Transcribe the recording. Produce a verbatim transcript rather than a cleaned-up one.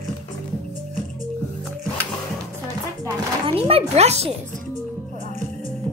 So it's like bad guy. I need my brushes. Hold on.